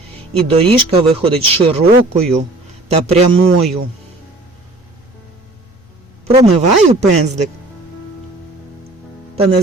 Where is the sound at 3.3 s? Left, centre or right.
Right.